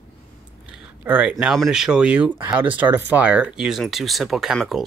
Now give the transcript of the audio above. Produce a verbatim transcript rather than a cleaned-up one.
All right, now I'm gonna show you how to start a fire using two simple chemicals.